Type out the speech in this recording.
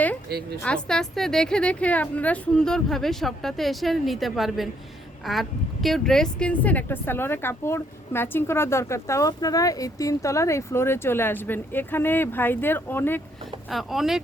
এগুলি সব। আস্তে আস্তে দেখে দেখে আপনারা সুন্দরভাবে সবটাতে এসে নিতে পারবেন। আর কেউ ড্রেস কিনছেন, একটা সালোয়ারের কাপড় ম্যাচিং করার দরকার, তাও আপনারা এই তিনতলার এই ফ্লোরে চলে আসবেন। এখানে ভাইদের অনেক অনেক।